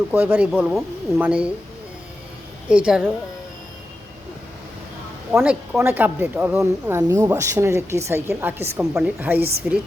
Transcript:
কয়বারই বলবো, মানে এইটার অনেক অনেক আপডেট এবং নিউ ভার্সনের একটি সাইকেল, আকিজ কোম্পানির হাই স্পিড।